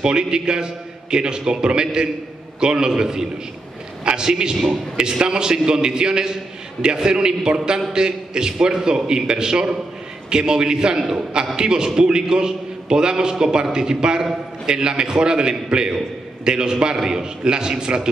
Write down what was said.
Políticas que nos comprometen con los vecinos. Asimismo, estamos en condiciones de hacer un importante esfuerzo inversor que, movilizando activos públicos, podamos coparticipar en la mejora del empleo, de los barrios, las infraestructuras.